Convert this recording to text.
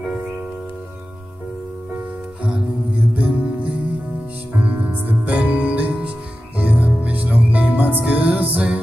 Hallo, hier bin ich und ganz lebendig. Ihr habt mich noch niemals gesehen.